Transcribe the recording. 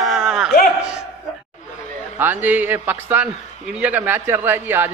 हाँ जी, ये पाकिस्तान इंडिया का मैच चल रहा है जी आज।